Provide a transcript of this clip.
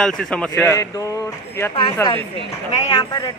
से समस्या? 2 या 3 साल से। मैं यहाँ पर।